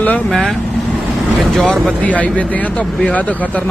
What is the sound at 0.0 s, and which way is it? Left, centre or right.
Speech, left.